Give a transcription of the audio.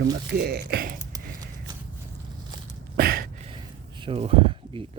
Lumaki. So, dito.